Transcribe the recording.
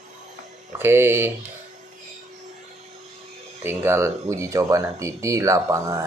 Oke, tinggal uji coba nanti di lapangan.